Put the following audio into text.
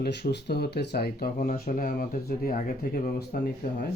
সুস্থ হতে চাই, তখন আসলে আমাদের যদি আগে থেকে ব্যবস্থা নিতে হয়।